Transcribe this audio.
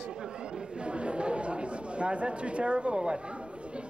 Now, is that too terrible or what?